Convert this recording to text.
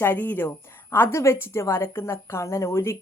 ശരീരവും അത് വെച്ചിട്ട് വരക്കുന്ന കണ്ണൻ.